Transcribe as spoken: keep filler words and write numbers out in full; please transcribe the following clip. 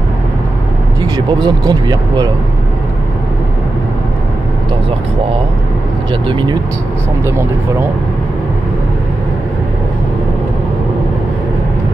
Il dit que j'ai pas besoin de conduire, voilà. quatorze heures trois, c'est déjà deux minutes sans me demander le volant.